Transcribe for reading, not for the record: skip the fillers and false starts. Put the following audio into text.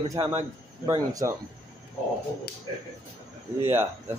Every time I bring them something. Oh, okay. Yeah, that's